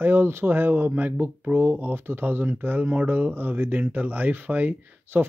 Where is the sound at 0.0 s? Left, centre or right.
Right.